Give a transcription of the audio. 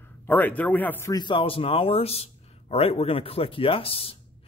All right, there we have 3,000 hours. All right, we're gonna click yes.